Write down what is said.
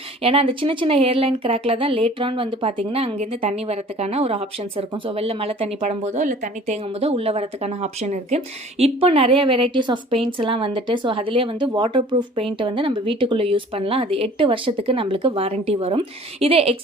ஏன்னா அந்த சின்ன சின்ன ஹேர்லைன் கிராக்கில் தான் லேட்டரான் வந்து பார்த்தீங்கன்னா அங்கேருந்து தண்ணி வரதுக்கான ஒரு ஆப்ஷன்ஸ் இருக்கும். ஸோ வெளில மழை தண்ணி படும்போதோ இல்லை தண்ணி தேங்கும் போதோ உள்ளே வரதுக்கான ஆப்ஷன் இருக்குது. இப்போ நிறைய varieties of paints எல்லாம் வந்துட்டு, ஸோ அதிலே வந்து வாட்டர் ப்ரூஃப் பெயிண்ட்டை வந்து நம்ம வீட்டுக்குள்ளே யூஸ் பண்ணலாம். அது 8 வருஷத்துக்கு நம்மளுக்கு வாரண்டி வரும். இதே.